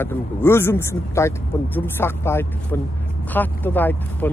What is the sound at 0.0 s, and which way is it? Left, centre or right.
Speech, centre.